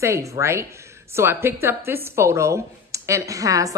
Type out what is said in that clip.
Save, right? So I picked up this photo and it has